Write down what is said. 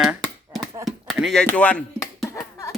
อันนี้ยายจวน